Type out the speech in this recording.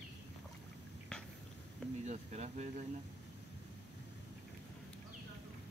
মেজাজ খারাপ হয়ে যায় না?